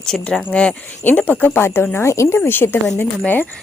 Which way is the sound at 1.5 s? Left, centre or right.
Left.